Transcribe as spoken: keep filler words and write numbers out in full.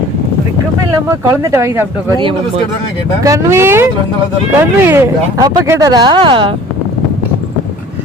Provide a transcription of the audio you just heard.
வெக்கமே இல்லாம குழந்தைட்ட வாங்கி சாப்பிட்டு உட்காரு. பிஸ்கட் தாங்க கேட்டேன். கண்வி, கண்வி, அப்ப கேட்டாரா?